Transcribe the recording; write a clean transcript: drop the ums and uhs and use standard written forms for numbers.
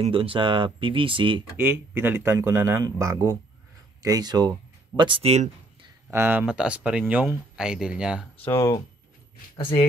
Doon sa PVC, eh, pinalitan ko na ng bago. Okay, so, but still, mataas pa rin yung idle niya. So, kasi